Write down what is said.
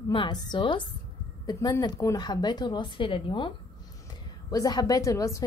مع الصوص. بتمنى تكونوا حبيتوا الوصفة لليوم، وإذا حبيتوا الوصفة.